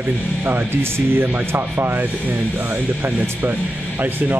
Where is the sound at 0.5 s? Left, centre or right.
Right.